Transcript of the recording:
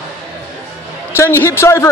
Turn your hips over.